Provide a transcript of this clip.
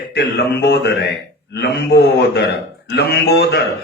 ते लंबोदर आहे. लंबोदर, लंबोदर.